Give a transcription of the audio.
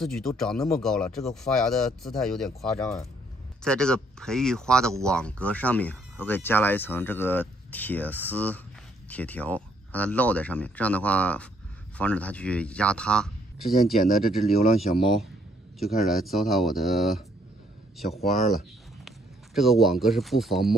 菊都长那么高了，这个发芽的姿态有点夸张啊。在这个培育花的网格上面，我给加了一层这个铁丝、铁条，让它落在上面，这样的话防止它去压它。之前捡的这只流浪小猫就开始来糟蹋我的小花了。这个网格是不防猫。